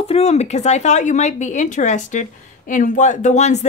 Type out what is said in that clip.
Through them because I thought you might be interested in what the ones